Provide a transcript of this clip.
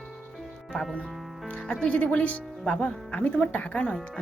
পাবো না। আর তুই যদি বলিস, বাবা আমি তোমার টাকা নয়।